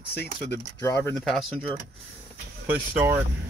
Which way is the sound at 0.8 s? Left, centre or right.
Centre.